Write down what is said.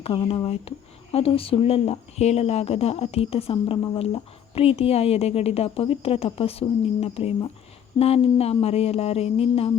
ಕವನವಾಯ್ತು. ಅದು ಸುಳ್ಳಲ್ಲ, ಹೇಳಲಾಗದ ಅತೀತ ಸಂಭ್ರಮವಲ್ಲ, ಪ್ರೀತಿಯ ಎದೆಗಡಿದ ಪವಿತ್ರ ತಪಸ್ಸು ನಿನ್ನ ಪ್ರೇಮ. ನಾನಿನ್ನ ಮರೆಯಲಾರೆ ನಿನ್ನ.